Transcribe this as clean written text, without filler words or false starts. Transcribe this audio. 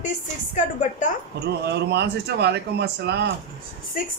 6 का दुपट्टा। रुमान सिस्टर वालेकुम अस्सलाम। 6।